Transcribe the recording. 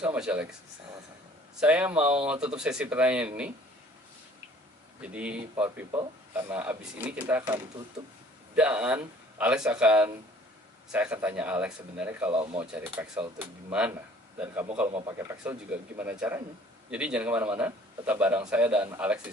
So much, Alex. Sama-sama. Saya mau tutup sesi pertanyaan ini. Jadi Power People, karena abis ini kita akan tutup dan saya akan tanya Alex sebenarnya kalau mau cari Paxel itu gimana, dan kamu kalau mau pakai Paxel juga gimana caranya. Jadi jangan kemana-mana, tetap bareng saya dan Alex di